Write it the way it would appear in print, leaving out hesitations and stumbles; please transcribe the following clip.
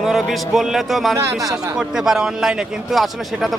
15-20 বললে তো মানুষ বিশ্বাস করতে পারে অনলাইনে, কিন্তু আসলে সেটা তো।